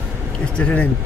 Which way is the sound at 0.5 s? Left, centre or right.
Centre.